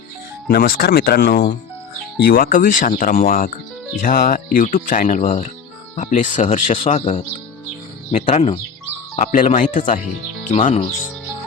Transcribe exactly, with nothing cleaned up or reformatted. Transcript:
नमस्कार मित्रांनो, युवा कवी शांताराम वाघ ह्या यूट्यूब चॅनलवर आपले सहर्ष स्वागत. मित्रांनो, आपल्याला माहीतच आहे की माणूस.